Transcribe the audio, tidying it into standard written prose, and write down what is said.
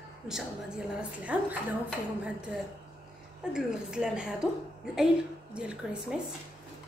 ان شاء الله ديال راس العام. خداهم فيهم هاد الغزلان هادو ال elf ديال الكريسماس.